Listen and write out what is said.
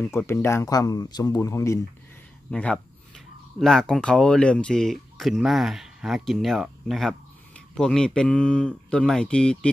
กรดเป็นด่างความสมบูรณ์ของดิน นะครับ รากของเขาเริ่มสิขึ้นมาหากินแล้วนะครับ พวกนี้เป็นต้นไม้ที่ติด